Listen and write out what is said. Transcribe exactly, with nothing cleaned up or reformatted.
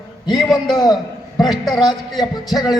ಈ ಒಂದು ಭ್ರಷ್ಟ ರಾಜಕೀಯ ಪಕ್ಷಗಳ.